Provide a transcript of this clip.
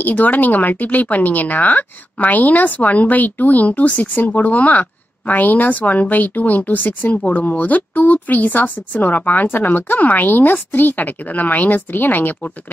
இதோட நீங்கள் மல்டிப்ளை பண்ணீங்கன்னா -1/2 இன்டூ 6ன்னு போடுவோமா? -1/2 இன்டூ 6ன்னு போடும்போது 2 3s 6ன்னு வரும். அப்போ ஆன்சர் நமக்கு -3 கிடைக்குது. அந்த -3யை நான் இங்கே போட்டுக்கிறேன்.